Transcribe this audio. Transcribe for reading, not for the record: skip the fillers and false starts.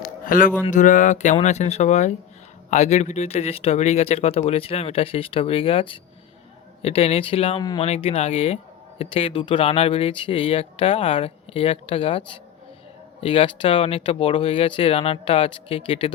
Hello বন্ধুরা, কেমন আছেন সবাই? আগের ভিডিওতে যে স্ট্রবেরি গাছের কথা বলেছিলাম, এটা সেই স্ট্রবেরি গাছ। এটা এনেছিলাম অনেক দিন আগে। এর থেকে দুটো রানার বেরিয়েছে, এই একটা আর এই একটা গাছ। এই গাছটা অনেকটা বড় হয়ে গেছে, রানারটা আজকে কেটে।